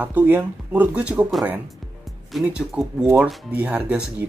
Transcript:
Yang menurut gue cukup keren. Ini cukup worth di harga segitu.